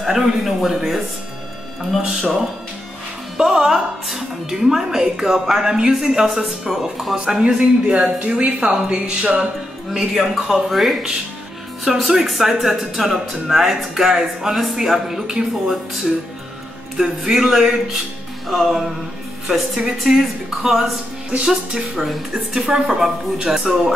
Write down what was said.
I don't really know what it is. I'm not sure. But I'm doing my makeup and I'm using Elsas Pro, of course. I'm using their Dewy Foundation medium coverage. So I'm so excited to turn up tonight, guys. Honestly, I've been looking forward to the village festivities because it's just different. It's different from Abuja. So